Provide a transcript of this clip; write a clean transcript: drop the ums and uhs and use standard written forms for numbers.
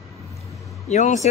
Yung